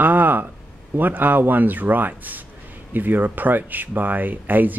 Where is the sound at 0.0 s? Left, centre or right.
Right.